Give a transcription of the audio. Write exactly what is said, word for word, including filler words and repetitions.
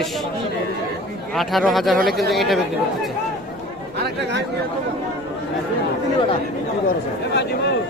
আঠারো হাজার হলে কিন্তু এটা বিক্রি করতেছে।